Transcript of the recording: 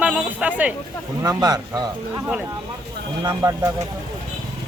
মুখস্থ আছে? Phone number, হ্যাঁ। বলেন। ফোন নাম্বারটা কত?